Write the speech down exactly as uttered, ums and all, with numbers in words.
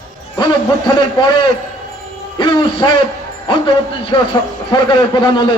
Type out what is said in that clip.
গণঅভ্যুত্থানের পরে ইউনূস সাহেব অন্তর্বর্তী সরকারের প্রধান হলেন।